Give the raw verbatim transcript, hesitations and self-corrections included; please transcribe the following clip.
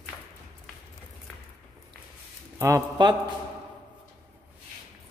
Apat.